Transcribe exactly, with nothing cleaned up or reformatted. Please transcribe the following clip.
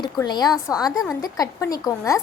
இருக்கும் இல்லையா, ஸோ அதை வந்து கட் பண்ணிக்கோங்க.